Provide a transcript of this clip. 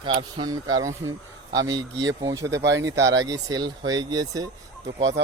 কারণ আমি গিয়ে পৌঁছতে পারিনি, তার আগে সেল হয়ে গিয়েছে। তো কথা।